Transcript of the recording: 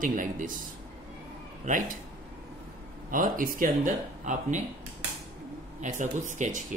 Like this, right. और इसके अंदर आपने ऐसा कुछ स्केच किया।